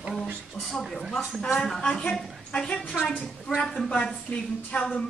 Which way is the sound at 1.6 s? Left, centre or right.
Centre.